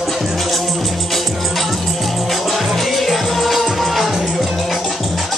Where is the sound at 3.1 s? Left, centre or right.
Centre.